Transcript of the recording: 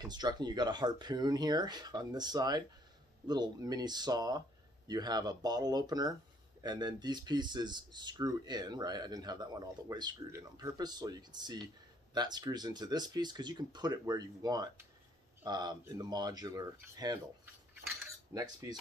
Constructing, you got a harpoon here on this side, little mini saw. You have a bottle opener, and then these pieces screw in, right? I didn't have that one all the way screwed in on purpose, so you can see that screws into this piece because you can put it where you want in the modular handle. Next piece.